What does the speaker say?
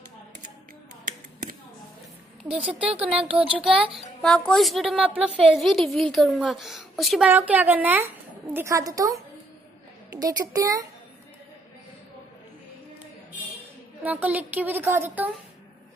देख सकते हो कनेक्ट हो चुका है। मैं आपको इस वीडियो में अपना फेस भी रिवील करूंगा। उसके बाद आपको क्या करना है दिखा देता हूँ। देख सकते हैं, मैं आपको लिख के भी दिखा देता हूँ।